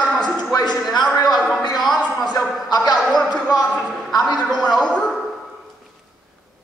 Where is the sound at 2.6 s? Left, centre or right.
Left.